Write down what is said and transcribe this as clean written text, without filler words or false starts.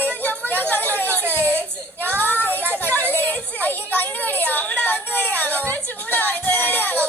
ഞങ്ങൾ ജയിച്ചില്ലേ? ഞങ്ങൾ ജയിച്ച കണ്ടില്ലേ? അയ്യോ, കണ്ണുകടിയാ, കണ്ണുകടിയാണോ? കണ്ണുകടിയാണോ?